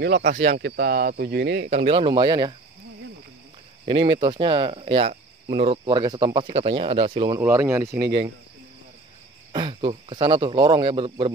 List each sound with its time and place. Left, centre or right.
0.0 s speech: right
1.8 s speech: right
3.8 s speech: right
9.5 s speech: right